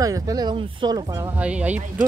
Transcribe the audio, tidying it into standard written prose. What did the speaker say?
Y después le da un solo para abajo. Ahí, ahí, duro.